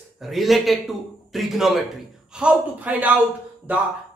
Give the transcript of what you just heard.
Related to trigonometry. How to find out the